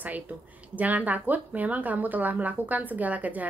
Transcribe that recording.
Itu. Jangan takut, memang kamu telah melakukan segala kejahatan.